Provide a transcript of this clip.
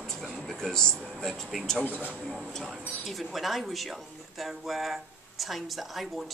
To them because they're being told about them all the time. Even when I was young, there were times that I wanted